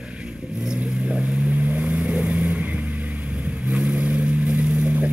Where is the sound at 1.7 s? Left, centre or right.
Centre.